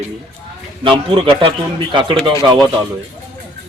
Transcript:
मी नामपूर गटातून मी काकडगाव गावात आलो आहे.